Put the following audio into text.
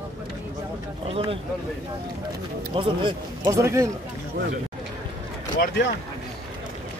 Vazhdoni. Vazhdoni, vazhdoni kënin. Guardian.